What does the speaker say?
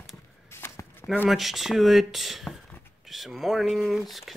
Not much to it. Just some warnings.